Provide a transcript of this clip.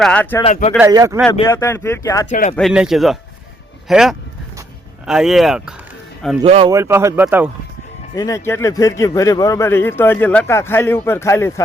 આ છેડા જ પકડાય, એક ને બે ત્રણ ફિરકી આ છેડા ભરી નાખી. જો હે આ એક, અને જો ઓલ પાસે જ બતાવું એને કેટલી ફિરકી ભરી, બરોબર. એ તો હજી લકા ખાલી ઉપર ખાલી થાય.